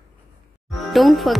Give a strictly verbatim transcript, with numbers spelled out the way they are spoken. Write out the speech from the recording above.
Don't forget.